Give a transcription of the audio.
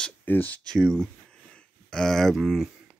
Is to